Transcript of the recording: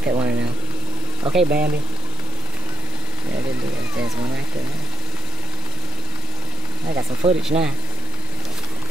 Pet one of them. Okay, Bambi. There it is. There's one right there. I got some footage now.